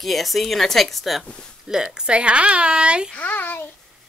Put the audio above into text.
Yeah, see, you know, take stuff. Look, say hi. Hi.